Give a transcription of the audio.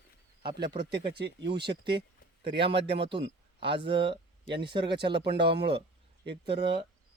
आपल्या प्रत्येकाचे येऊ शकते. तर या माध्यमातून आज या निसर्गाच्या लपंडावामुळं एकतर.